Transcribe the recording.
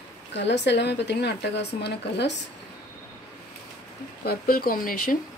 Colours எல்லாமே பார்த்தீங்கன்னா அட்டகாசமான colours. Purple combination.